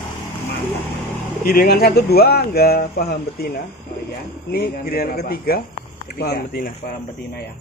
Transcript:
Mantap. Giringan 1 2 nggak paham betina. Oh iya. Ini giringan ketiga paham betina. Paham betina ya.